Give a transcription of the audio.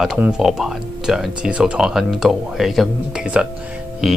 通貨膨脹指數創新高，咁其實而